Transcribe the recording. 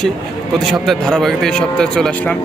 প্রতি সপ্তাহে ধারাবাহিকতা এই সপ্তাহে চলে আসলাম।